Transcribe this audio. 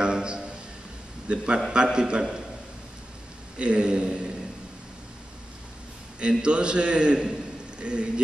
De parte y parte. Entonces,